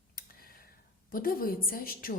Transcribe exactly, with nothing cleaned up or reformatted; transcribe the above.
Подивіться, що